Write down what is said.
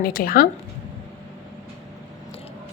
பண்ணிக்கலாம்.